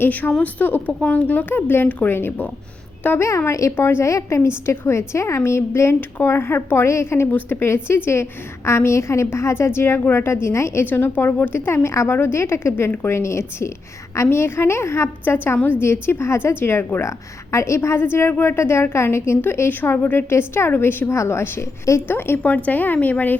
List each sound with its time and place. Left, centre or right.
0.0 s a woman's voice: left
3.2 s a woman's voice: left